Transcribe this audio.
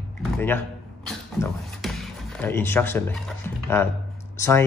Đây nhá. Rồi. Đây, instruction này. Xoay.